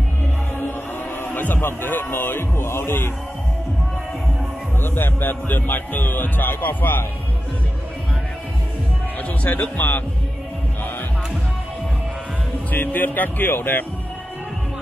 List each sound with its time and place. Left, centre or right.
1.2 s a man's voice: left
4.8 s a man's voice: left
9.4 s speech: left
12.7 s a man's voice: left